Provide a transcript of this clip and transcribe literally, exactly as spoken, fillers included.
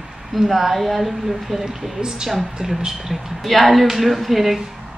Да, я люблю пироги. С чем ты любишь пироги? Я люблю пироги.